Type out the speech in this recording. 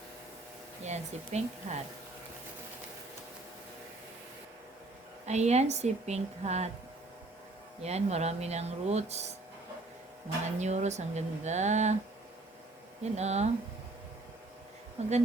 Yan, si Pink Hat. Ayan, si Pink Hat. Yan, marami ng roots. Mga new roots, ang ganda. Yan oh. Maganda.